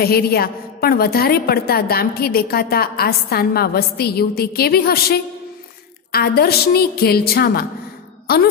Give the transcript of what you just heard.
શહેરિયા પણ વધારે પડતા ગામઠી દેખાતા આ સ્થાનમાં વસતી યુવતી કેવી હશે? આદર્શની ઘેલછામાં.